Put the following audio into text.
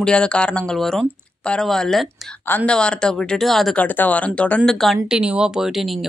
முடியாத காரணங்கள் வரும், பரவாயில்ல. அந்த வாரத்தை விட்டுட்டு அதுக்கு அடுத்த வாரம் தொடர்ந்து கண்டினியூவாக போயிட்டு நீங்கள்.